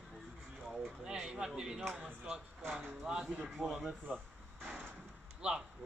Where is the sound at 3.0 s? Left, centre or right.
Centre.